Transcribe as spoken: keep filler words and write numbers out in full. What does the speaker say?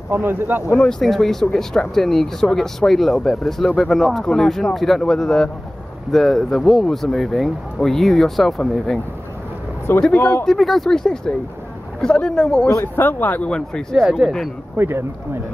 Oh no, is it that way? One of those things where you sort of get strapped in and you sort of get swayed a little bit, but it's a little bit of an optical illusion because you don't know whether the, the, the walls are moving or you yourself are moving. So we Did we go? Did we go three sixty? Because I didn't know what was. Well, it felt like we went three sixty, but Yeah, it did. we didn't. We didn't. We didn't.